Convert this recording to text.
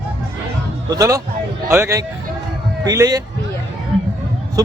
તો ચલો, હવે કંઈક પી લઈએ. શું?